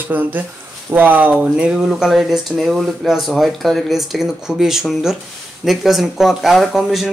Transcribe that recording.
পর্যন্ত। Wow, navy blue কালারের ড্রেসটা, navy blue plus white কালারের ড্রেসটা কিন্তু খুবই সুন্দর। দেখতে পাচ্ছেন কালার কম্বিনেশন।